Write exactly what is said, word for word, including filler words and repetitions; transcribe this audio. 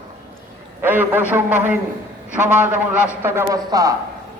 এই বৈষম্যহীন সমাজ এবং রাষ্ট্র ব্যবস্থা।